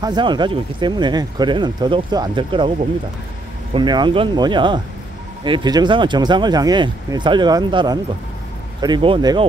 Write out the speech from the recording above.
환상을 가지고 있기 때문에 거래는 더더욱 더 안 될 거라고 봅니다. 분명한 건 뭐냐, 비정상은 정상을 향해 달려간다라는 것. 그리고 내가